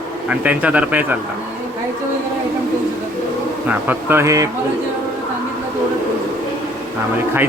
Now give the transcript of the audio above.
आणि त्यांच्यातर्फे चालतं. आणि हे खायचं वगैरे आयटम ठेवू शकत नाही. हां, फक्त हे. आम्हाला जे सांगितलं तेवढं ठेवू शकतो. हां, म्हणजे खायचं.